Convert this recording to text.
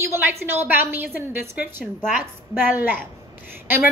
You would like to know about me is in the description box below. And